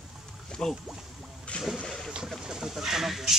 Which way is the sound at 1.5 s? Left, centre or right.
Left.